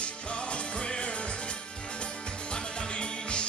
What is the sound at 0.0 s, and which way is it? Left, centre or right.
Music, left.